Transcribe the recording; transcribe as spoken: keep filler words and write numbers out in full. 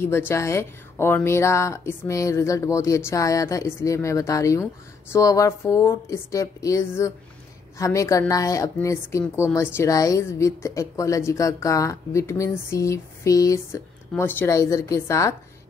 बचा है और मेरा इसमें रिजल्ट बहुत ही अच्छा आया था, इसलिए मैं बता रही हूँ। So our fourth step is हमें करना है अपने स्किन को मॉइस्चराइज विथ एक्वालॉजिका का vitamin C face moisturiser के साथ।